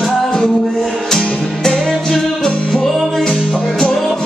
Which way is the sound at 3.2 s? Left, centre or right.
Centre.